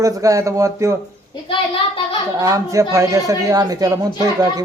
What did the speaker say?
एवढंच काय आता बुवा त्यो हे काय लाता घालून आमच्या फायद्यासाठी आम्ही त्याला म्हणतोय का की.